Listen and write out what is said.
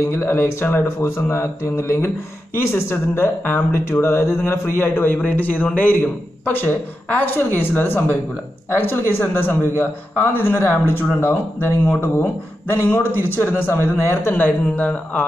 അല്ലെ എക്സ്റ്റേണൽ ആയിട്ട് ഫോഴ്സ് ഒന്നും ആക്ട് ചെയ്യുന്നില്ലെങ്കിൽ ഈ സിസ്റ്റത്തിന്റെ ആംപ്ലിറ്റ്യൂഡ്, അതായത് ഇതിങ്ങനെ ഫ്രീ ആയിട്ട് വൈബ്രേറ്റ് ചെയ്തുകൊണ്ടേയിരിക്കും. പക്ഷേ ആക്ച്വൽ കേസിൽ അത് സംഭവിക്കില്ല. ആക്ച്വൽ കേസിൽ എന്താ സംഭവിക്കുക? ആദ്യം ഇതിനൊരു ആംപ്ലിറ്റ്യൂഡ് ഉണ്ടാവും, then ഇങ്ങോട്ട് പോകും, then ഇങ്ങോട്ട് തിരിച്ചു വരുന്ന സമയത്ത് നേരത്തെ ഉണ്ടായിരുന്ന.